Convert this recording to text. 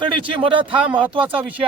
तातडीची मदत हा महत्वाचा विषय.